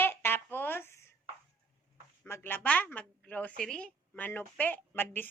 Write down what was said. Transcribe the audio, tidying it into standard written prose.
Tapos, maglaba, maggrocery, manupi,